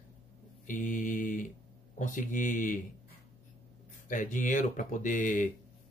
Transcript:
E conseguir dinheiro para poder.